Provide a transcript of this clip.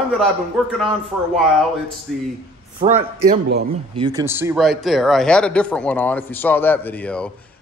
One that I've been working on for a while, it's the front emblem. You can see right there. I had a different one on if you saw that video.